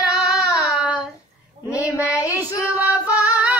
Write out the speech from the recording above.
नी मैं इश्क वफा।